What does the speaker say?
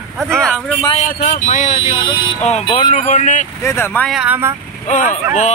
अन्त यहाँ हाम्रो माया छ, मायालाई देखाउनु। बढ्नु पर्ने। त्यही त, माया आमा।